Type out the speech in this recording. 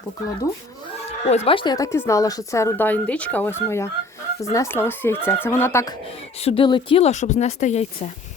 Покладу. Ось, бачите, я так і знала, що це руда індичка, ось моя, знесла ось яйце. Це вона так сюди летіла, щоб знести яйце.